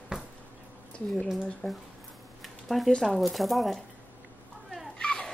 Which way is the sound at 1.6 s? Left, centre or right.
Centre.